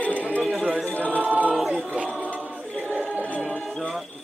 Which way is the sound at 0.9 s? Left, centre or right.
Left.